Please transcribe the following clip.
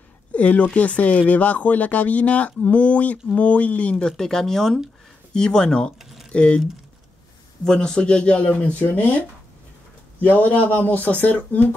Lo que es debajo de la cabina, muy muy lindo este camión. Y bueno, eso ya lo mencioné. Y ahora vamos a hacer un